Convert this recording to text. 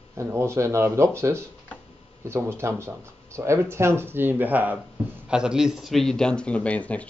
And also in Arabidopsis, it's almost 10%. So every 10th gene we have has at least 3 identical domains next